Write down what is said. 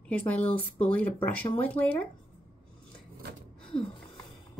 Here's my little spoolie to brush them with later.